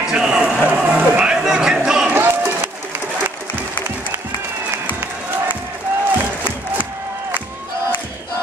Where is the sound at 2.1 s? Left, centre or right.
Right.